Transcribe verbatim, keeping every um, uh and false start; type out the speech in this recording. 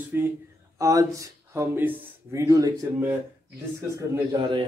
आज हम इस वीडियो लेक्चर में डिस्कस करने जा रहे हैं।